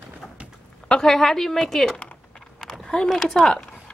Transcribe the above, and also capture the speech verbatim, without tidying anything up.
Okay, how do you make it? How do you make it talk?